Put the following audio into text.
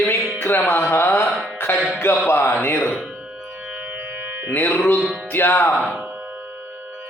திரிவிக்ரமஹ கட்கபாணிர் நிருத்யாம்.